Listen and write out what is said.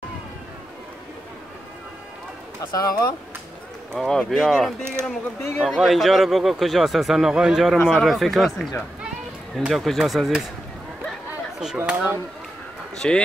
حسن آقا. آقا بیا. بگیرم، بگیرم، میگم بگیرم. آقا اینجا رو بگو کجاست حسن آقا، اینجا رو معرفی کن. اینجا کجاست عزیز؟ چی؟